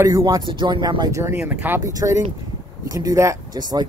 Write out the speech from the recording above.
Anybody who wants to join me on my journey in the copy trading, you can do that just like